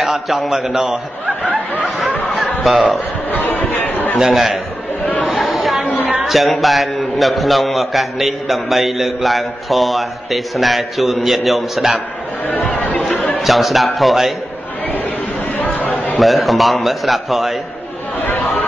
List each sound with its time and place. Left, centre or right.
0.0 s a man's voice: centre
1.2 s snicker: right
2.3 s music: centre
3.3 s chatter: left
4.3 s a man's voice: centre
5.4 s chatter: centre
6.2 s a man's voice: centre
12.6 s chatter: left
12.9 s a sound: left
13.4 s a man's voice: centre
15.6 s chatter: left
16.2 s a man's voice: centre
18.2 s chatter: left